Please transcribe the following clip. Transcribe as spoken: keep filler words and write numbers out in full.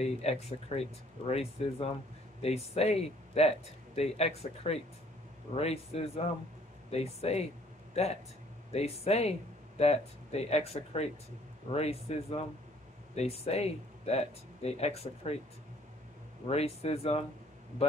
They execrate racism. They say that they execrate racism. They say that. They say that they execrate racism. They say that they execrate racism. But